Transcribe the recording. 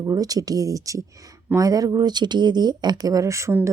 গুঁড়ো ছিটিয়ে দিচ্ছি। ময়দার গুঁড়ো ছিটিয়ে দিয়ে একেবারে সুন্দর।